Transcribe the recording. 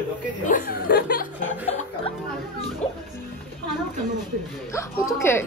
어떡해.